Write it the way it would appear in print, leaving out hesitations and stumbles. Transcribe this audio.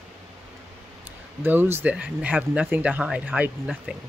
Those that have nothing to hide, hide nothing.